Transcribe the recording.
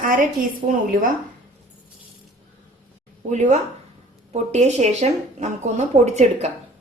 1/2 teaspoon ഉലുവ. ഉലുവ പൊട്ടിയ ശേഷം നമുക്കൊന്ന് പൊടിച്ചെടുക്കാം.